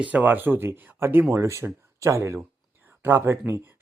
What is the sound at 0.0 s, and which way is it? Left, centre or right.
Speech, right.